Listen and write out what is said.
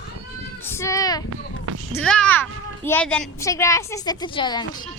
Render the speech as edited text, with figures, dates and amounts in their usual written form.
3, 2, 1. Przegrałaś niestety challenge.